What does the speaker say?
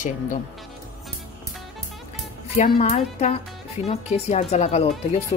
Fiamma alta fino a che si alza la calotta. Io sto